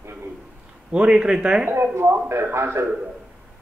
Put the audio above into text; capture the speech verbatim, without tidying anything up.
और एक रहता है। सर, हाँ सर।